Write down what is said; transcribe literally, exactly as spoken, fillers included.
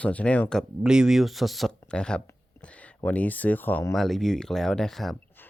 ส่วน Channel กับรีวิวสดๆนะครับ วันนี้ซื้อของมารีวิวอีกแล้วนะครับ